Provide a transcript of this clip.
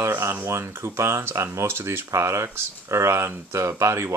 On one coupons on most of these products, or on the body